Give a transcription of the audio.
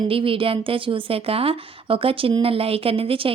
Video అంతా చూసాక ఒక చిన్న లైక్ అనేది.